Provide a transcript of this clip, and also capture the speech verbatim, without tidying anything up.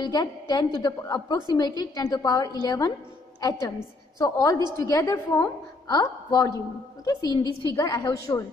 Get ten to the approximately ten to the power eleven atoms. So all these together form a volume. Okay, see, in this figure I have shown.